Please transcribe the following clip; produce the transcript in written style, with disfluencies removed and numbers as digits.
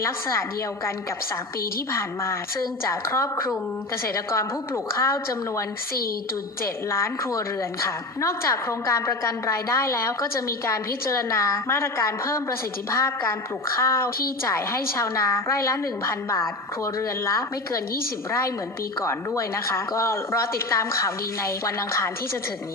ลักษณะเดียวกันกับ 3 ปีที่ผ่านมา ซึ่งจะครอบคลุมเกษตรกรผู้ปลูกข้าวจำนวน 4.7 ล้านครัวเรือนค่ะ นอกจากโครงการประกันรายได้แล้วก็จะมีการพิจารณามาตรการเพิ่มประสิทธิภาพการปลูกข้าวที่จ่ายให้ชาวนาไร่ละ 1,000 บาท ครัวเรือนละไม่เกิน 20 ไร่เหมือนปีก่อนด้วยนะคะ ก็รอติดตามข่าวดีในวันอังคารที่จะถึงนี้